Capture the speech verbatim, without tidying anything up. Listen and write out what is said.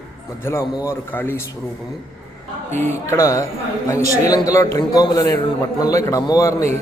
మధ్యలో అమ్మవారు కాళీ స్వరూపము. ఈ ఇక్కడ శ్రీలంకలో ట్రింకోమలి అనేటువంటి పట్టణంలో ఇక్కడ అమ్మవారిని.